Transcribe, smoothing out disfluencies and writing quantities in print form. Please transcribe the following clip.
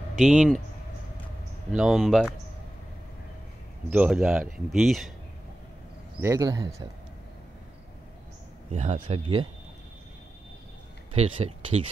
3 नवंबर 2020। देख रहे हैं सब, यहाँ सब ये फिर से ठीक।